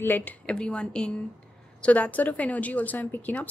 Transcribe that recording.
let everyone in. So that sort of energy also I'm picking up.